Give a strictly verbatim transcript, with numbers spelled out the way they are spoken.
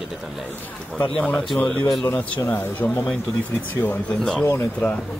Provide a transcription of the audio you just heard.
Chiedete a lei. Parliamo un attimo del livello nazionale, c'è un momento di frizione, tensione no. tra